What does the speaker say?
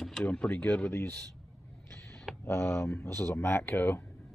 Doing pretty good with these. This is a Matco.